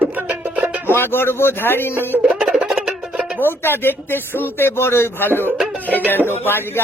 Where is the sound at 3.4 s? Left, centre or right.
Left.